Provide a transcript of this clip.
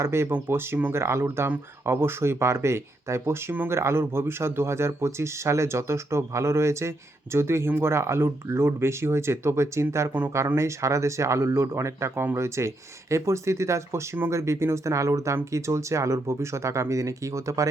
বাড়বে এবং পশ্চিমবঙ্গের আলুর দাম অবশ্যই বাড়বে। তাই পশ্চিমবঙ্গের আলুর ভবিষ্যৎ 2025 সালে যথেষ্ট ভালো রয়েছে। যদিও হিমঘরে আলুর লোড বেশি হয়েছে, তবে চিন্তার কোনো কারণ নেই, সারা দেশে আলুর লোড অনেকটা কম রয়েছে। এই পরিস্থিতিতে আজ পশ্চিমবঙ্গের বিভিন্ন স্থানে আলুর দাম কী চলছে, আলুর ভবিষ্যৎ আগামী দিনে কী হতে পারে।